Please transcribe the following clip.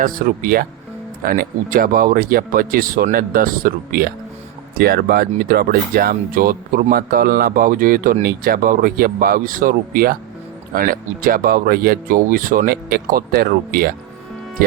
50 રૂપિયા અને ઊંચા ભાવ રહ્યા 2510 રૂપિયા. ત્યારબાદ મિત્રો, આપણે જામ જોધપુરમાં તલના ભાવ જોઈએ તો નીચા ભાવ રહ્યા 2200 રૂપિયા અને ઊંચા ભાવ રહ્યા 2471 રૂપિયા.